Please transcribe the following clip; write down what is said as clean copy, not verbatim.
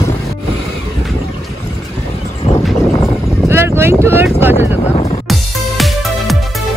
We are going towards Gajoldoba.